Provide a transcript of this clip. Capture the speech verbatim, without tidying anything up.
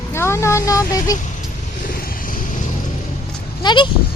No, no, no baby, ನಡಿ.